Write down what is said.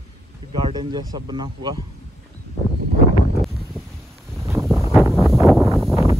Garden जैसा बना हुआ।